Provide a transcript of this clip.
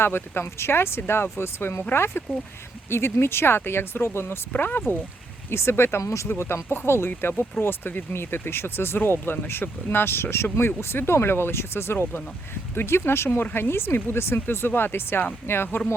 Там в часі, да, в своєму графіку і відмічати, як зроблено справу, і себе там, можливо, там похвалити або просто відмітити, що це зроблено, щоб ми усвідомлювали, що це зроблено. Тоді в нашому організмі буде синтезуватися гормон.